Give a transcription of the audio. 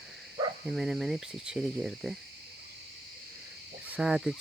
Hemen hemen hepsi içeri girdi. Sadece